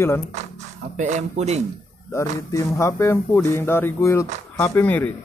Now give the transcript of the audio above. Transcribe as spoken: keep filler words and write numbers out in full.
H P M Puding. Dari tim H P M Puding dari guild H P Miri.